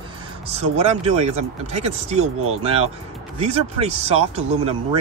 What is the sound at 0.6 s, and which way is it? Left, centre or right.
Speech, centre.